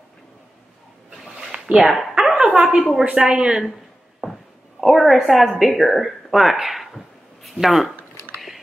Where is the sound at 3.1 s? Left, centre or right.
Centre.